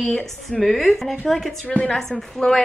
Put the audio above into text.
Smooth, and I feel like it's really nice and fluent.